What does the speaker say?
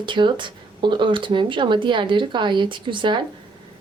Kağıt onu örtmemiş ama diğerleri gayet güzel.